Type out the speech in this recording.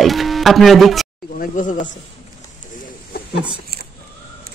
আপনারা দেখছেন অনেক বছর আছে।